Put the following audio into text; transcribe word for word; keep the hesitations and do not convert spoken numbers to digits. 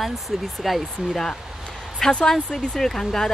서비스가 있습니다. 사소한 서비스를 간과하다.